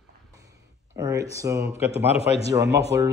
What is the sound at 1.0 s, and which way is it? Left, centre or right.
Speech, centre.